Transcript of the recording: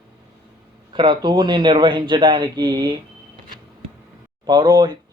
క్రతువుని నిర్వహించడానికి పౌరోహిత్యం.